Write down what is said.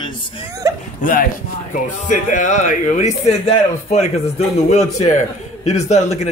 Like, go sit down. Like, when he said that, it was funny because I was doing the wheelchair. He just started looking at.